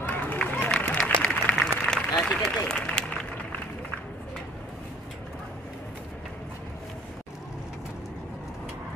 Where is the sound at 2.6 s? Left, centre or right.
Centre.